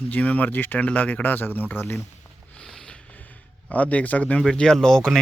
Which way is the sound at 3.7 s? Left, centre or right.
Left.